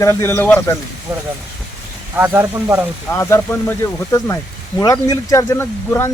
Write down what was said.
दिलेलं वरदान आहे. वरदान. आजार पण बरा होतो. आजार पण म्हणजे होतच नाही. मुळात मिल्क चार्जरनं गुरां.